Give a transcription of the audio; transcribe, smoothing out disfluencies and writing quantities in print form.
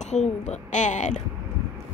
Ad.